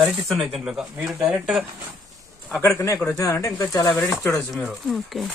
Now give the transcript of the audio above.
Varieties ఉన్నాయి దీంట్లో. మీరు డైరెక్ట్ గా అక్కడికనే ఇక్కడ వచ్చినారంటే ఇంకా చాలా వెరైటీస్ చూడొచ్చు మీరు. ఓకే.